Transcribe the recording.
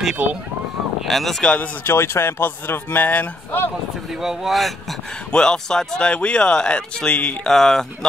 People. And this guy, this is Joey Tran, Positive Man. Positivity worldwide. We're off-site today. We are actually not